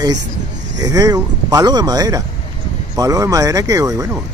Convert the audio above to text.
Es de palo de madera. Palo de madera que, bueno,